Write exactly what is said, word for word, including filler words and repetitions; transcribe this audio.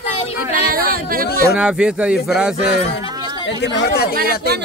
Una fiesta de disfraces. El que mejor creatividad tenga.